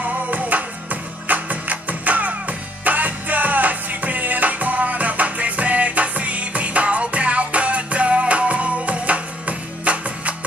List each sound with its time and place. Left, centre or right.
0.0 s music: right